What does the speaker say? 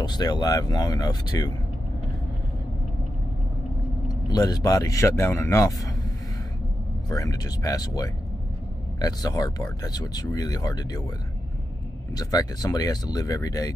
Stay alive long enough to let his body shut down enough for him to just pass away. That's the hard part. That's what's really hard to deal with. It's the fact that somebody has to live every day.